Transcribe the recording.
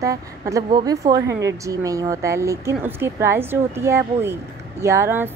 है, मतलब वो भी 400G में ही होता है, लेकिन उसकी प्राइस जो होती है वो 1100।